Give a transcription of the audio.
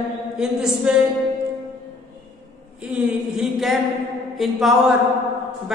In this way, he came in power.